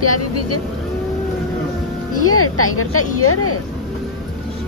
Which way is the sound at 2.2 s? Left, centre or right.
Left.